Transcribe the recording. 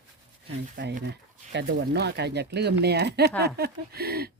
หายไปนะกระโดดเนาะก็อยากลืมเนี่ย ค่ะ